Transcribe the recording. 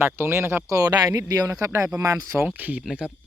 ตักตรงนี้นะครับ ก็ได้นิดเดียวนะครับ ได้ประมาณ2 ขีดนะครับ